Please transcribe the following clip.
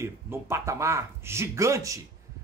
num patamar gigante.